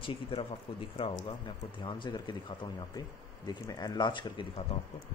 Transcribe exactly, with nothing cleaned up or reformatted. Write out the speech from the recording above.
नीचे की तरफ आपको दिख रहा होगा, मैं आपको ध्यान से करके दिखाता हूँ। यहाँ पे देखिए, मैं एनलार्ज करके दिखाता हूँ आपको।